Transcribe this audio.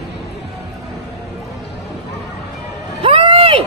Hurry!